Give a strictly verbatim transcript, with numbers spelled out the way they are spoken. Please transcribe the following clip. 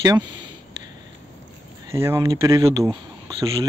Я вам не переведу, к сожалению.